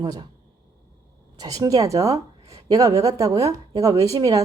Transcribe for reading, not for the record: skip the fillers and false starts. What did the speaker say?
거죠. 자, 신기하죠? 얘가 왜 같다고요? 얘가 외심이라.